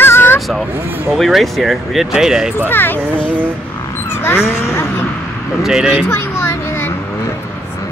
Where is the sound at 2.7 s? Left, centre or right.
Left.